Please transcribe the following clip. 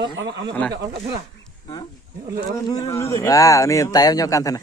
ᱚᱱᱟ᱾ ᱵᱟ, ᱩᱱᱤ ᱛᱟᱭᱚᱢ ᱧᱚᱜ ᱠᱟᱱ ᱛᱟᱦᱮᱱᱟ᱾